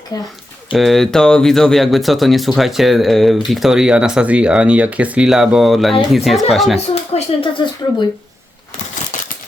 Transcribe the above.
To widzowie, jakby co, to nie słuchajcie Wiktorii, Anastazji, ani jak jest Lila, bo dla nich nic nie jest kwaśne. One są kwaśne, tato, spróbuj.